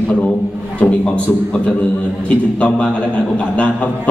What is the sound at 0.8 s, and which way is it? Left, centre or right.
Speech, left.